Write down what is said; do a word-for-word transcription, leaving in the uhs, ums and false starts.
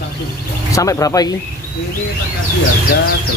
Sampai berapa ini? Ini tak kasih harga.